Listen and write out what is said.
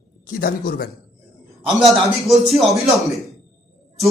কি দাবি করবেন? আমরা দাবি করছি অবিলম্বে।